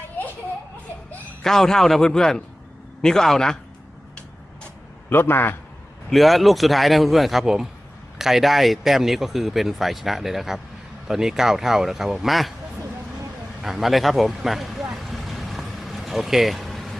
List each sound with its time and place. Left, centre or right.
1.4 s speech: centre
5.0 s a man's voice: left
6.1 s speech: centre
13.6 s speech: centre
14.9 s vehicle: centre